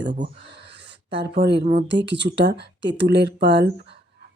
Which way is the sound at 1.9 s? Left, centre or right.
Right.